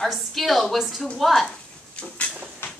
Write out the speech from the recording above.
Our skill was to what?